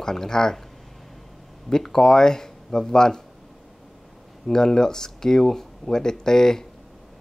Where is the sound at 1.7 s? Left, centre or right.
Centre.